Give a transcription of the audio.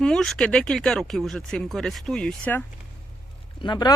Смужки декілька років вже цим користуюся. Набрала.